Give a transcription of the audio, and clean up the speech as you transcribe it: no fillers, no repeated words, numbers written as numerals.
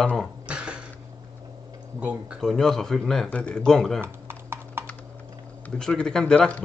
Γκονγκ. Το νιώθω, φίλ, ναι, γκονγκ, ναι. Δεν ξέρω και τι κάνει interact.